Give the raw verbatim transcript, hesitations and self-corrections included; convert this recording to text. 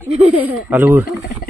Alu.